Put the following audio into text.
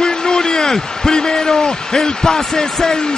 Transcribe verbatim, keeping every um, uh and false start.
Núñez, primero el pase.